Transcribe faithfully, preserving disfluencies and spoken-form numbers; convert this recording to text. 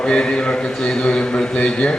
പേജുകളൊക്കെ ചെയ്തു വരുമ്പോഴത്തേക്ക്.